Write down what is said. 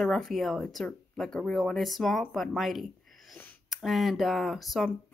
A Raphael. It's like a real one. It's small but mighty. And so I'm